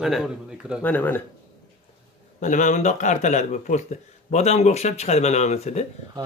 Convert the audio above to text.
Mana. Mana. Mana. Mana bundoq artiladi bu po'sti. Bodomga o'xshab chiqadi mana bunisida.